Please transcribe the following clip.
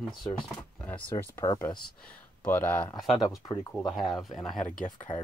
Serves the purpose. But I thought that was pretty cool to have, and I had a gift card.